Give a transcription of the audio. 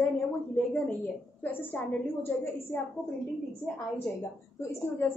है वो हिलेगा नहीं है, तो ऐसे स्टैंडर्डली हो जाएगा, इससे आपको प्रिंटिंग ठीक से आ ही जाएगा। तो इसकी वजह से।